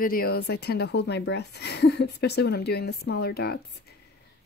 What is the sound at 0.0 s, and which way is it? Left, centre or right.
Speech, left.